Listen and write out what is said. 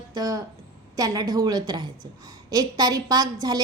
त्याला ढवळत राहायचं. एक तारी पाक झाले.